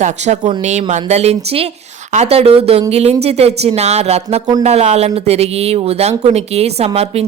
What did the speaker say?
తక్షకుణ్ణి మందలించి అతడు దొంగిలించి తెచ్చిన రత్నకుండలాలను తిరిగి ఉదంకునికి సమర్పించాడు.